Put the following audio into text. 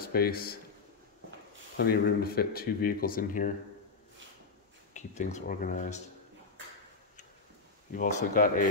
Space, plenty of room to fit two vehicles in here. Keep things organized. You've also got a